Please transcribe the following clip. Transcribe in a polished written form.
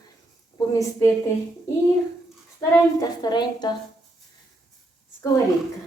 помістити. І старенька-старенька сковорідка.